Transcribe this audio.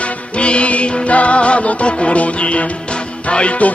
みんなの心に愛と。